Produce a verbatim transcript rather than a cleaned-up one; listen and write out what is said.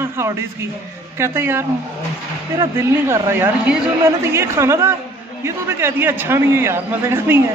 Hardy's की, कहता है यार मेरा दिल नहीं कर रहा यार, ये जो मैंने तो ये खाना था ये तो कह दिया अच्छा नहीं है यार, मज़े का नहीं है।